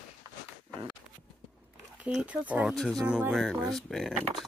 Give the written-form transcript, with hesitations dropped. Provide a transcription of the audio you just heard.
Can you tell Ty he's Autism not allowed to Awareness play? Band.